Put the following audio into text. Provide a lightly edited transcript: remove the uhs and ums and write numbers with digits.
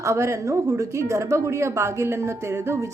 ಅವರನ್ನು ಹುಡುಕಿ ಗರ್ಭಗುಡಿಯ ಬಾಗಿಲನ್ನು ತೆರೆದು.